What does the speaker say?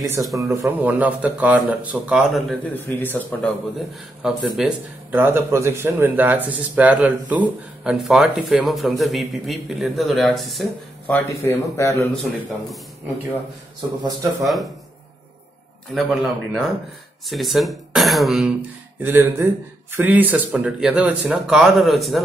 Suspended from one of the corner. So கார்னர்ல இருந்து இது freely suspend ஆக போகுது of the base. Draw the projection when the axis is parallel to and 45 mm from the VP. VP ல இருந்து அதோட axis 45 mm parallelனு சொல்லியிருக்காங்க. ஓகேவா? ஸோ இப்போ first of all என்ன பண்ணலாம் அப்படின்னா, சிலிசன் இதுல இருந்து ஃப்ரீலி சஸ்பெண்டட் எதை வச்சுன்னா கார்னரை வச்சு தான்.